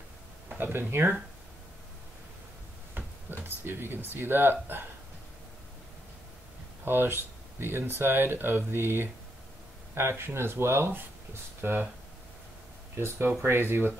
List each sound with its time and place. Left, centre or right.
0.6 s speech: right
2.9 s a sound: right
6.8 s speech: right
12.9 s speech: right